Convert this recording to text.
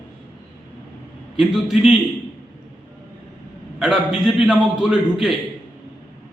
কিন্তু তিনি একটা বিজেপি নামক দলে ঢুকে।